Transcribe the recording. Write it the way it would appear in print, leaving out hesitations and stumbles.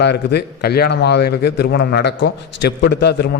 இருக்குது. கல்யாணம் ஆகாதவங்களுக்கு திருமணம் நடக்கும். ஸ்டெப் எடுத்தால் திருமணம்.